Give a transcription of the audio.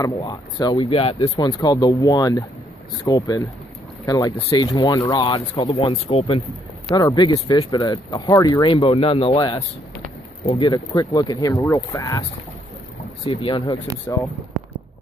Them a lot. So we've got, this one's called the One Sculpin, kind of like the Sage One rod. It's called the One Sculpin. Not our biggest fish, but a hardy rainbow nonetheless. We'll get a quick look at him real fast. See if he unhooks himself.